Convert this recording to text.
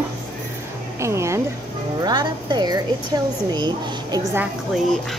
And right up there, it tells me exactly